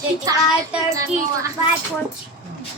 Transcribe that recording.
25, 30, 35, 40.